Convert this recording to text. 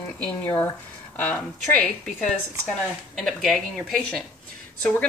In your tray, because it's going to end up gagging your patient. So we're going